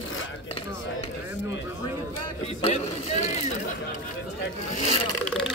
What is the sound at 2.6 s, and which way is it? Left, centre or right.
Vehicle, left.